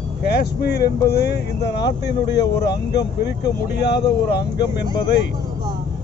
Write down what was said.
காஷ்மீர் என்பது இந்த நாட்டினுடைய ஒரு அங்கம், பிரிக்க முடியாத ஒரு அங்கம் என்பதை.